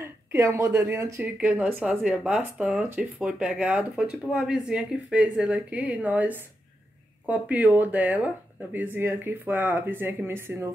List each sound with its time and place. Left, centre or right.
0.0 s speech: right
1.2 s speech: centre